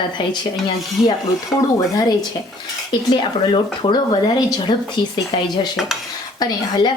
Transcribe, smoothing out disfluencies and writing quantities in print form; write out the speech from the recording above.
થાય છે. અહીંયા ઘી આપણું થોડું વધારે છે, એટલે આપણો લોટ થોડો વધારે ઝડપથી શેકાઈ જશે અને હલાવ.